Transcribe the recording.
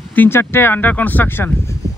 3-4টে under construction.